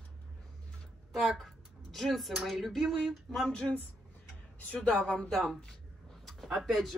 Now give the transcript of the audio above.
Так, джинсы мои любимые, Mom Jeans. Сюда вам дам, опять же,